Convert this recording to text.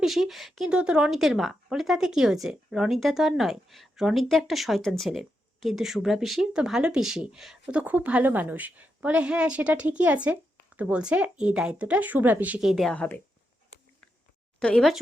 পিসি, কিন্তু ও তো রনিতের মা। বলে তাতে কি হয়েছে, রনিতদা তো আর নয়, রনিতদা একটা শয়তান ছেলে, কিন্তু শুভ্রা পিসি তো ভালো পিসি, ও তো খুব ভালো মানুষ। বলে হ্যাঁ সেটা ঠিকই আছে। তো বলছে এই দায়িত্বটা শুভ্রা পিসিকেই দেওয়া হবে। তো এবার।